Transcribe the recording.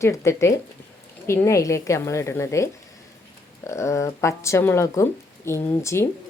എടുത്തിട്ട് പിന്നെ അതിലേക്ക് നമ്മൾ ഇടുന്നത് പച്ചമുളകും ഇഞ്ചിയും.